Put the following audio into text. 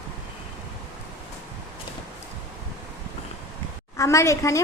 আমার এখানে